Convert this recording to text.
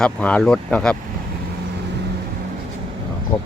ครับหารถนะครับ ก็